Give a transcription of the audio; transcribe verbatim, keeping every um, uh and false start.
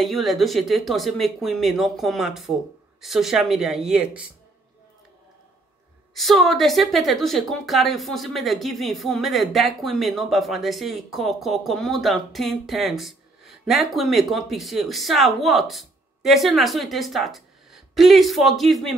Yul Edochie take talk say make Queen May not come out for social media yet. So they say Pete Edochie come carry phone, say make they give him phone, make they die Queen May number from. They say he call, call, call more than ten times. Now Queen May come pick, say, sir, what? They say na so it start. Please forgive me.